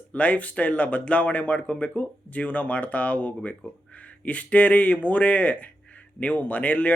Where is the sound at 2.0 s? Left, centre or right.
Left.